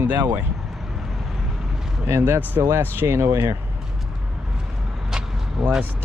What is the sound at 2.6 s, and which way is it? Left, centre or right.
Speech, right.